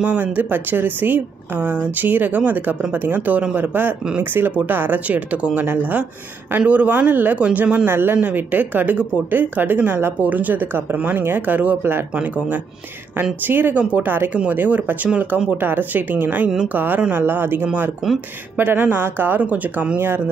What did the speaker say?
வந்து பச்சரிசி, சீரகம், அதுக்கப்புறம் பார்த்திங்கன்னா துவரம்பருப்பை மிக்சியில் போட்டு அரைச்சி எடுத்துக்கோங்க நல்லா. அண்ட் ஒரு வாணலில் கொஞ்சமாக நல்லெண்ணெய் விட்டு கடுகு போட்டு கடுகு நல்லா பொரிஞ்சதுக்கு அப்புறமா நீங்கள் கருவேப்பிலை ஆட் பண்ணிக்கோங்க. அண்ட் சீரகம் போட்டு அரைக்கும் போதே ஒரு பச்சை மிளகாவும் போட்டு அரைச்சிக்கிட்டிங்கன்னா இன்னும் காரம் நல்லா அதிகமாக இருக்கும். பட் ஆனால் நான் காரம் கொஞ்சம் கம்மியாக இருந்தது.